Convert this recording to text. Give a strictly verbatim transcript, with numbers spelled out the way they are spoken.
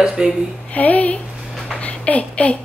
Yes, baby. Hey. Hey, hey.